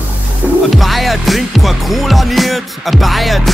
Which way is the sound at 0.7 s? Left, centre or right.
Centre.